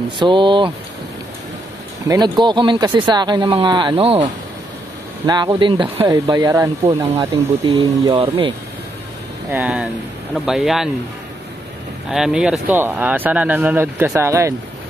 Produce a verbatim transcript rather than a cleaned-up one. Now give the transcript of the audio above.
So may nagko-comment kasi sa akin ng mga ano, na ako din daw ay bayaran po ng ating butihing Yorme. Ayan, ano ba yan? Ayan, Mayors ko, ah, sana nanonood ka sa akin.